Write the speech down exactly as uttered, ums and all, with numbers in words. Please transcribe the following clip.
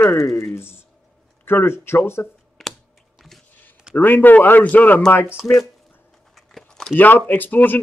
Curtis Joseph. Rainbow Arizona, Mike Smith. Youth Explosion.